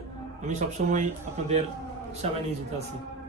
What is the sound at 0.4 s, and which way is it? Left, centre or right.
Speech, right.